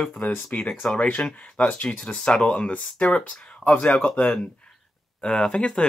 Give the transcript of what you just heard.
For the speed and acceleration. That's due to the saddle and the stirrups. Obviously, I've got the, I think it's the